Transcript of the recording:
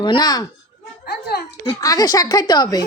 না, আগে শাক খাইতে হবে।